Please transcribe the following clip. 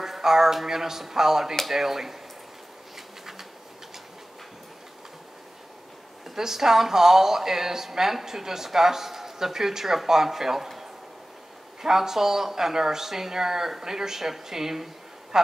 Our municipality daily. This town hall is meant to discuss the future of Bonfield. Council and our senior leadership team have